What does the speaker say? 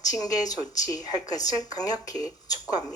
징계 조치할 것을 강력히 촉구합니다.